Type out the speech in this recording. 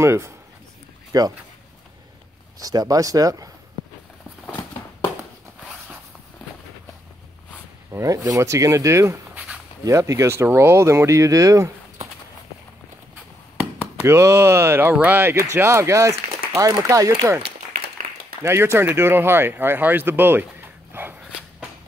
Move. Go. Step by step. All right, then what's he gonna do? Yep, he goes to roll. Then what do you do? Good. All right, good job, guys. All right, Makai, your turn. Now your turn to do it on Hari. All right, Hari's the bully.